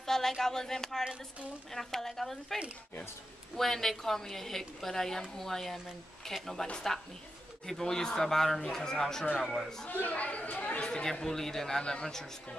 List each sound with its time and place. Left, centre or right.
0.0 s a man's voice: centre
9.8 s speech: left
10.8 s speech: centre